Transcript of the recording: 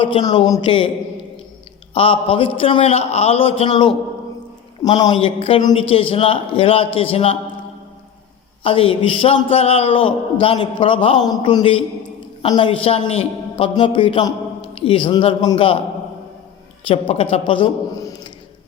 ఆలోచనలు ఉంటే ఆ పవిత్రమైన ఆలోచనలు మనం ఎక్కడి నుండి చేసినా ఎలా చేసినా అది విశ్వాంతరాలలో దాని ప్రభావం ఉంటుంది అన్న విషయాన్ని పద్మపీఠం ఈ సందర్భంగా చెప్పక తప్పదు.